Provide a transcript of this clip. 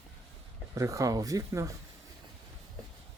Рехау вікна.